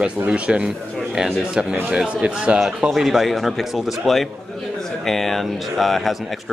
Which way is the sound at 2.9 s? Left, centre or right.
Centre.